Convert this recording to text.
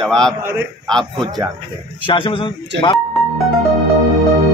जवाब आप खुद जानते हैं। शासन।